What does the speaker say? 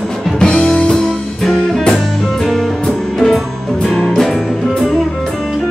(no speech)